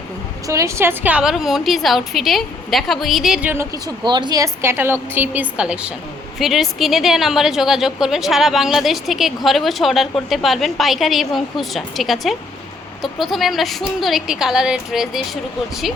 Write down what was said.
চলে এসেছি আজকে আবারও মন্টিজ আউটফিটে, দেখাবো ঈদের জন্য কিছু gorgeous catalogue three piece collection. ভিডিওর স্ক্রিনে দেওয়া নাম্বারে যোগাযোগ করবেন, সারা বাংলাদেশ থেকে ঘরে বসে অর্ডার করতে পারবেন, পাইকারি এবং খুচরা, ঠিক আছে? তো প্রথমে আমরা সুন্দর একটি কালারের ড্রেস দিয়ে শুরু করছি।